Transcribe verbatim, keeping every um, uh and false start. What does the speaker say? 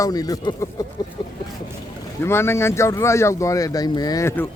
ရောက်နေလို့မြန်မာနိုင်ငံကျောက်တံတားရောက်သွားတဲ့အတိုင်းပဲလို့။